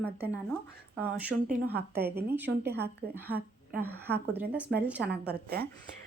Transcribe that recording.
ಮತ್ತು ನಾನು ಶುಂಠಿನೂ ಹಾಕ್ತಾಯಿದ್ದೀನಿ. ಶುಂಠಿ ಹಾಕೋದ್ರಿಂದ ಸ್ಮೆಲ್ ಚೆನ್ನಾಗಿ ಬರುತ್ತೆ.